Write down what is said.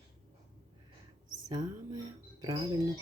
Саме правильну.